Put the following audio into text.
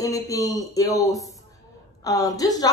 Anything else, just drop.